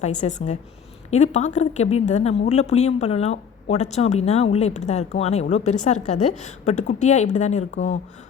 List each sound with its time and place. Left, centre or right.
0.0 s a woman's voice: left